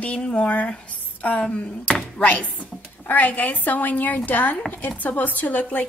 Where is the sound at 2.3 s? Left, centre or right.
Left.